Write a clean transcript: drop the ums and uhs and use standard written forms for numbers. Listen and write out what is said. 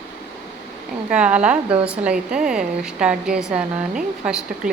ఇంకా అలా దోశలు అయితే స్టార్ట్ చేశాను అని ఫస్ట్ క్లిప్.